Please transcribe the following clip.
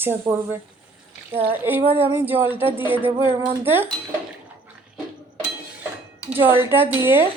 করবে। তা এইবারে আমি জলটা দিয়ে দেবো এর মধ্যে। জলটা দিয়ে।